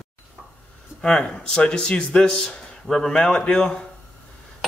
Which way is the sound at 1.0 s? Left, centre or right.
Centre.